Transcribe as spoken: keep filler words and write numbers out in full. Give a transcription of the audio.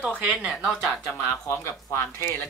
ตัวเคสเนี่ยนอกจากจะมาพร้อมกับความเท่และ